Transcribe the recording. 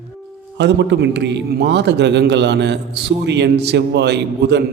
அது மட்டுமின்றி மாத கிரகங்களான சூரியன், செவ்வாய், புதன்,